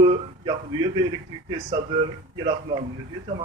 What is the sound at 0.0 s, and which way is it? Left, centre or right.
Speech, centre.